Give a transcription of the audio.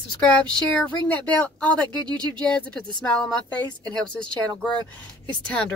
Subscribe, share, ring that bell, all that good YouTube jazz that puts a smile on my face and helps this channel grow. It's time to